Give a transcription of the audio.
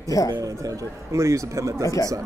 An tangent. I'm going to use a pen that doesn't suck.